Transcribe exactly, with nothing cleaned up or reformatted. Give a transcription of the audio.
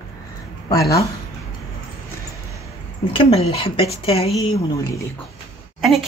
Voilà، نكمل الحبات تاعي ونولي لكم. أنا.